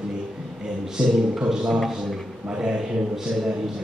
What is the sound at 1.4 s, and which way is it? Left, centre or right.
A man's voice, centre.